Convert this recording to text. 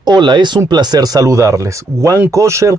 Hola, es un placer saludarles. One Kosher.